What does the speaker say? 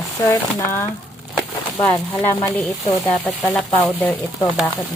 Surf na bar. Hala, mali ito. Dapat pala powder ito. Bakit?